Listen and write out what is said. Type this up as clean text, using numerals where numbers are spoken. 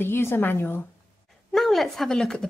The user manual. Now let's have a look at the